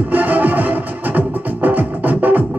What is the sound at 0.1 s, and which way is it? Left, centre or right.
Music, right.